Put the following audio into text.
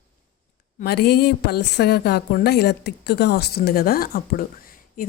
మరీ పలసగా కాకుండా ఇలా థిక్గా వస్తుంది కదా, అప్పుడు. ఇది.